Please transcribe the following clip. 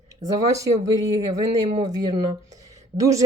За ваші оберіги, ви неймовірна. Дуже.